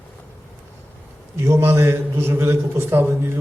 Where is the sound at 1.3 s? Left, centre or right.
Right.